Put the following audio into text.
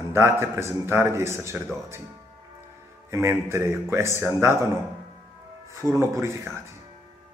Andate a presentarvi ai sacerdoti. E mentre questi andavano, furono purificati.